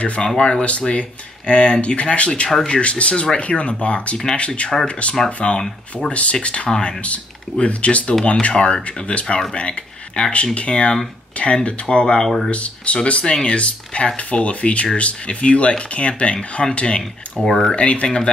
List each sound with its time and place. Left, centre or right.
0.0 s speech: left
5.4 s speech: left
6.0 s speech: left
17.5 s speech: centre
17.7 s speech: left